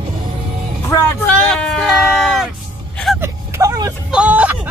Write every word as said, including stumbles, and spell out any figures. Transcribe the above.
Breadsticks! The car was full!